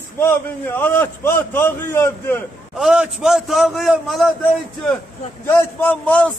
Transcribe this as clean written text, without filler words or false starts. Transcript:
İsmavini Ələkbər Tağıyevdir. Ələkbər Tağıyev mənə deyir ki, get mən mal.